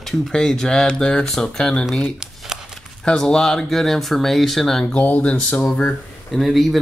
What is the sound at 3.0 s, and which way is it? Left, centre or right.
Speech, centre.